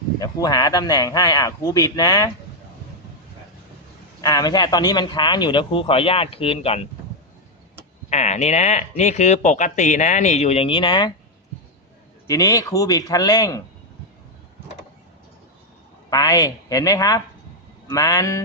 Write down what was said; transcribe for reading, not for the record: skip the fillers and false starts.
เดี๋ยวครูหาตำแหน่งให้ครูบิดนะ ไม่ใช่ตอนนี้มันค้างอยู่เดี๋ยวครูขออนุญาตคืนก่อน นี่นะ นี่คือปกตินะ นี่อยู่อย่างนี้นะ ทีนี้ครูบิดคันเร่ง ไปเห็นไหมครับ มัน